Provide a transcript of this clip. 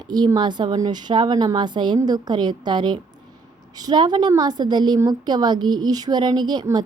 ಈ ಮಾಸವನ್ನು ಶ್ರಾವಣ ಮಾಸ ಎಂದು ಕರೆಯುತ್ತಾರೆ. ಶ್ರಾವಣ ಮಾಸದಲ್ಲಿ ಮುಖ್ಯವಾಗಿ ಈಶ್ವರನಿಗೆ ಮತ್ತು.